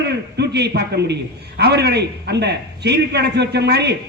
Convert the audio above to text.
டியூட்டியை பார்க்க முடியும். அவர்களை அந்த செயலுக்கு அடைச்சி வச்ச மாதிரி.